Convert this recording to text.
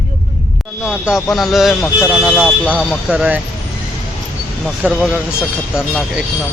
मित्रांनो, आता आपण आलोय मखर आणायला. आपला हा मखर आहे. मखर बघा कसं खतरनाक, एक नंबर.